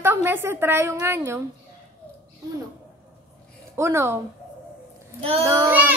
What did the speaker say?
¿Cuántos meses trae un año? Uno. Uno. Dos.